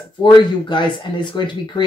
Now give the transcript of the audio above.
for you guys, and it's going to be creating.